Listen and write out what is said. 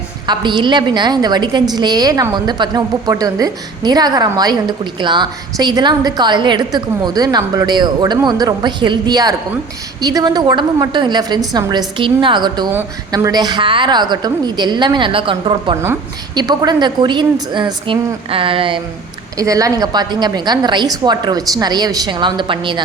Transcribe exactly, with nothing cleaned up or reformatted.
அப்படி இல்லை அப்படின்னா இந்த வடிகஞ்சிலேயே நம்ம வந்து பார்த்திங்கன்னா உப்பு போட்டு வந்து நீராகாரம் மாதிரி வந்து குடிக்கலாம். ஸோ இதெல்லாம் வந்து காலையில் எடுத்துக்கும் போது நம்மளுடைய உடம்பு வந்து ரொம்ப ஹெல்த்தியாக இருக்கும். இது வந்து உடம்பு மட்டும் இல்லை ஃப்ரெண்ட்ஸ், நம்மளுடைய ஸ்கின் ஆகட்டும், நம்மளுடைய ஹேர் ஆகட்டும், இது எல்லாமே நல்லா கண்ட்ரோல் பண்ணும். இப்போ கூட இந்த கொரியன் ஸ்கின் இதெல்லாம் நீங்கள் பார்த்தீங்க அப்படின்னா அந்த ரைஸ் வாட்டர் வச்சு நிறைய விஷயங்கள்லாம் வந்து பண்ணியிருந்தாங்க.